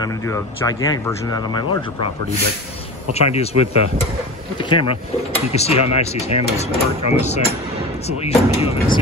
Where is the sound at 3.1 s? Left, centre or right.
Left.